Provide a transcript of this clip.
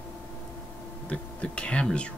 The camera's